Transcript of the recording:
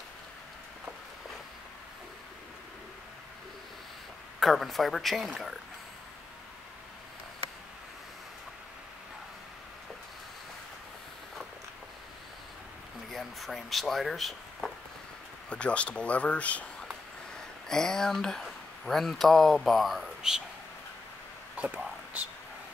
Carbon fiber chain guard. And again, frame sliders, adjustable levers, and Renthal bars, clip-ons.